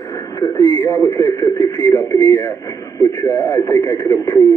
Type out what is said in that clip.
50, I would say 50 feet up in the air, which I think I could improve.